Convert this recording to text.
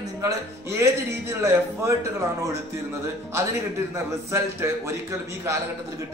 നിങ്ങൾ ഏത് രീതിയിലുള്ള എഫേർട്ടുകളാണോ എടുത്തിരുന്നത്, അതിന് കിട്ടിയിരുന്ന റിസൾട്ട് ഒരിക്കലും ഈ കാലഘട്ടത്തിൽ കിട്ടില്ല.